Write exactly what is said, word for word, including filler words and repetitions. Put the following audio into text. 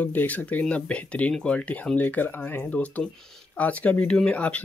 लोग देख सकते हैं कितना बेहतरीन क्वालिटी हम लेकर आए हैं दोस्तों। आज का वीडियो में आप।